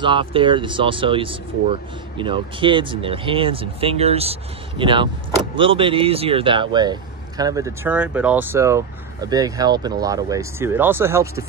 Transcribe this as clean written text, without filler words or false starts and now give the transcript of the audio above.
Off there. This also is for, you know, kids and their hands and fingers, you know, a little bit easier that way. Kind of a deterrent, but also a big help in a lot of ways too. It also helps to